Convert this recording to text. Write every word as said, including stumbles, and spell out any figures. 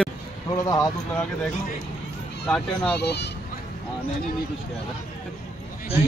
थोड़ा सा हाथ लगा के देख लो, काटे ना तो। हाँ नहीं नहीं नहीं कुछ कह रहा।